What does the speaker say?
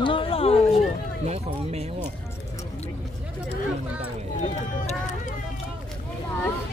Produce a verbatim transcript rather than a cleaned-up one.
Nó lo. Nó không mẹ quá.